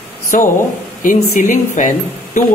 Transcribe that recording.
So in ceiling fan, two